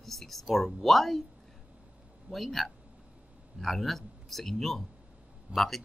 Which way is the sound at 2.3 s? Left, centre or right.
Centre.